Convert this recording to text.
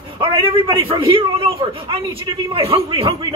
All right, everybody, from here on over, I need you to be my hungry, hungry.